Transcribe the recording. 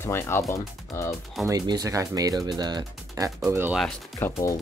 To my album of homemade music I've made over the last couple.